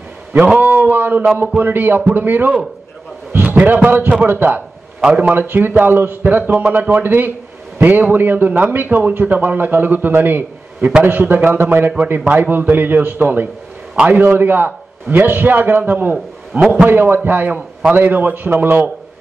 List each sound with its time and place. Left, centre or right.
0.3 s a man's voice: right
3.4 s a sound: right
3.7 s a man's voice: right
13.9 s a man's voice: right
14.2 s a man's voice: right